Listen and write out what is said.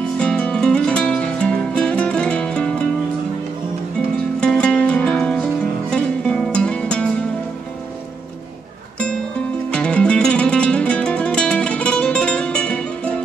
(no speech)